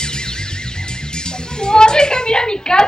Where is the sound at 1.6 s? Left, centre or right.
Left.